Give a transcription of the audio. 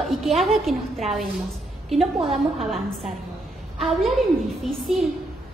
Y que haga que nos trabemos, que no podamos avanzar. Hablar en difícil.